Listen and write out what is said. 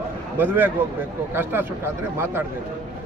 ಮದುವೆಗೆ ಹೋಗಬೇಕು, ಕಷ್ಟ ಸುಖ ಆದರೆ ಮಾತಾಡಬೇಕು.